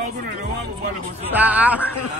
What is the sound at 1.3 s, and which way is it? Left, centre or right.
Speech, centre.